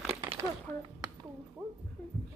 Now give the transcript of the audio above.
Put